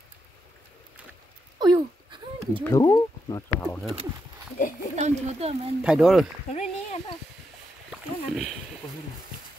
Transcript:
Ôi dồi. Thú nó sao hết. Thay đổi rồi.